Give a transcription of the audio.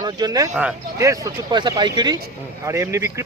জন্য। হ্যাঁ। 70 পয়সা পাইকারি, আর এমনি বিক্রি।